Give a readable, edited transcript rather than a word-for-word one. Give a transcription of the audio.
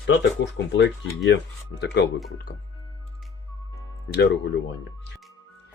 Та також в комплекті є така викрутка для регулювання.